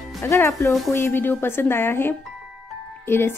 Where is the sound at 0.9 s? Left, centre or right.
Left.